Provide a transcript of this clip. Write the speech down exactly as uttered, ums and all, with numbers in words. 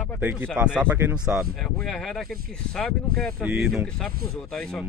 Tem que passar para quem não sabe. É ruim errado aquele que sabe e não quer transmitir não... o que sabe para os outros. Aí só.